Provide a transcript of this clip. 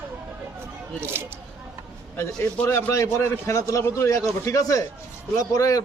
আচ্ছা, এরপরে আমরা ফেনা তোলার পর ইয়া করবো, ঠিক আছে? তোলার পরে।